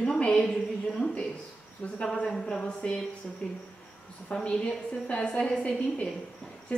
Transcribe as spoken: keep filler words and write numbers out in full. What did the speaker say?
No meio, divide num terço. Se você tá fazendo pra você, pro seu filho, pra sua família, você faz essa receita inteira. Se